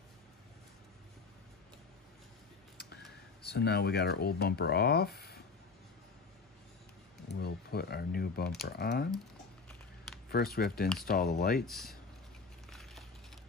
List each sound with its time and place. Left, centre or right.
3.4 s speech: left
7.2 s a sound: left
8.6 s speech: left
10.3 s speech: left
11.6 s speech: centre
12.6 s a sound: centre